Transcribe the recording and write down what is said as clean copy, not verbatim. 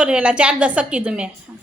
પેલા 4 દશક કીધું મેં.